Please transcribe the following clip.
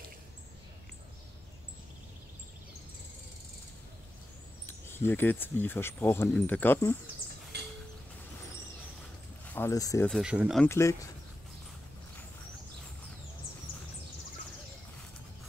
Hier geht's wie versprochen in den Garten. Alles sehr, sehr schön angelegt.